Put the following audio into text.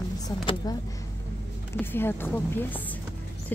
Salle de bain اللي فيها 3 pièces.